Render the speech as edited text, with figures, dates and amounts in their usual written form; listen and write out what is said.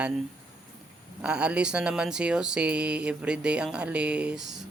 Aalis na naman si Jose. Everyday ang alis.